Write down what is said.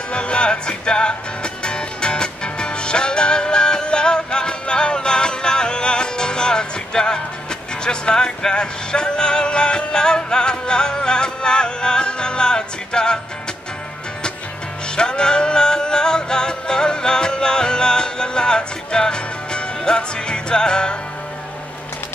La la ti da. Sha la la la la la la la la la la ti da. Just like that. Sha la la la la la la la la la la ti da. Sha la la la la la la la la la la ti da. La ti da.